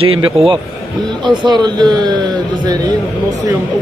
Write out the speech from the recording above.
جايين بقوة. الأنصار الجزائريين نوصيهم.